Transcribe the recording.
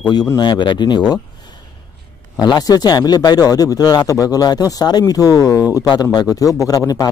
यो पनि नयाँ भेराइटी नै हो। लास्ट इयर चाहिँ हामीले बाहिर हरियो भित्र रातो भएको लगाएको थियौँ, साह्रै मिठो उत्पादन भएको थियो। बोक्रा पनि।